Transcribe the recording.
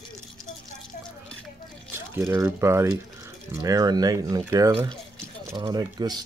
Get everybody marinating together. All that good